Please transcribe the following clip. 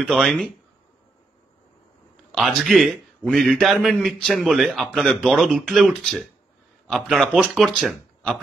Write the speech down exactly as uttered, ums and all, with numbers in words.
হয়নি। আজকে উনি রিটায়ারমেন্ট নিচ্ছেন বলে আপনাদের দরদ উঠলে উঠছে, আপনারা পোস্ট করছেন।